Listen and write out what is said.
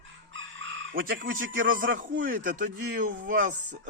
От як ви тільки розрахуєте, тоді у вас.